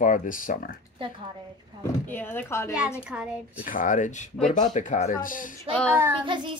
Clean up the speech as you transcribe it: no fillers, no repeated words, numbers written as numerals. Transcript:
Far this summer? The cottage, probably. Yeah, the cottage. Yeah, the cottage. The cottage. What about the cottage? Like, because he